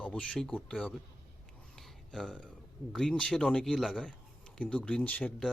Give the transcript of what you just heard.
অবশ্যই করতে হবে। গ্রিন শেড অনেকেই লাগায়, কিন্তু গ্রিন শেডটা